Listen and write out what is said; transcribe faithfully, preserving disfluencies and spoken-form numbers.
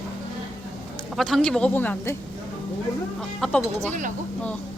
아빠 당귀 먹어보면 안 돼? 먹어볼래? 아, 아빠 먹어봐. 찍으려고? 어.